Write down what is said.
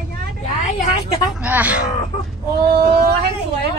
ยาย ยาย ยาย โอ้ย ให้สวย